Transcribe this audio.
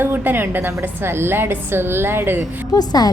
കൂട്ടനുണ്ട് നമ്മുടെ സലാഡ്. അപ്പോൾ.